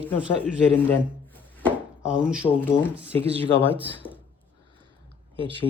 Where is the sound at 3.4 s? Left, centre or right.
Centre.